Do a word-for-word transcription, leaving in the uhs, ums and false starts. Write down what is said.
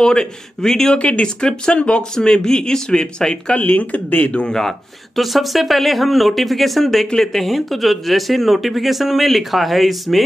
और वीडियो के description box में भी इस वेबसाइट का लिंक दे दूंगा। तो सबसे पहले हम नोटिफिकेशन देख लेते हैं। तो जो जैसे नोटिफिकेशन में लिखा है इसमें।